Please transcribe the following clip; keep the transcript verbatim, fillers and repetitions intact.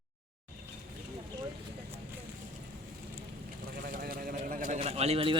வலி வலி.